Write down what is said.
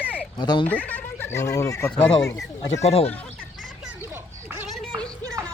কথা বলতো। ওর কথা। কথা বলো, আচ্ছা কথা বলো।